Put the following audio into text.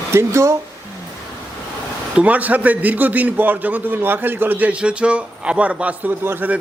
কিন্তু তোমার সাথে দীর্ঘদিন পর যখন তুমি নোয়াখালী কলেজে এসেছো, আবার বাস্তবে তোমার সাথে।